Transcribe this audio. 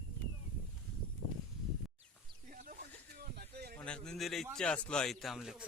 অনেকদিন ধরে ইচ্ছা আসলো আইতাম লেক।